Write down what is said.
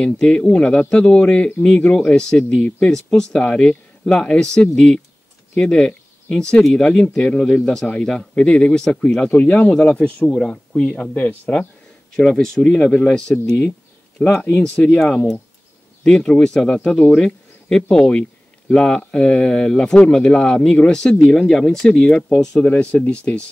Un adattatore micro SD per spostare la SD che è inserita all'interno del Dasaita. Vedete questa qui, la togliamo dalla fessura qui a destra, c'è la fessurina per la SD, la inseriamo dentro questo adattatore e poi la forma della micro SD la andiamo a inserire al posto della SD stessa.